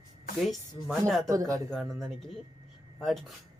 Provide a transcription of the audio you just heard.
Guys, ഉമ്മാന്റെ Aadhaar card കാണുന്നുണ്ടെങ്കിൽ.